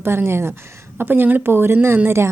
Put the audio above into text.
പറഞ്ഞായിരുന്നു. അപ്പോൾ ഞങ്ങൾ പോരുന്ന അന്ന്.